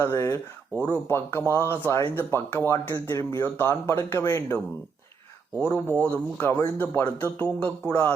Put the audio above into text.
அல்லது ஒரு பக்கமாக சாய்ந்து பக்கவாட்டில் திரும்பியோ தான் படுக்க வேண்டும். ஒருபோதும் கவிழ்ந்து படுத்து தூங்கக்கூடாது.